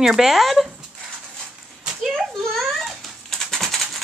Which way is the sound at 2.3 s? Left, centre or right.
Centre.